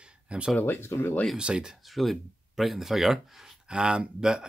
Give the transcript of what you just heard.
I'm sorry, light, it's got real light outside. It's really bright in the figure. But